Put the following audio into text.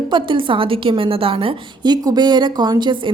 എളുപ്പത്തിൽ സാധിക്കുമെന്നതാണ് ഈ കുബേര കോൺഷ്യസ്.